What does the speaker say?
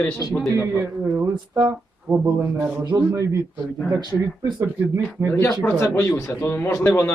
Вирішимо куди Чотири листа в обленерго, жодної відповіді. Так що відписок від них не Я ж про це дочекаєшся. боюся, то можливо.